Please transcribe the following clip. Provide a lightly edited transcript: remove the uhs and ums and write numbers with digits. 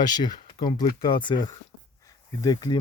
Кращих комплектаціях іде клімат.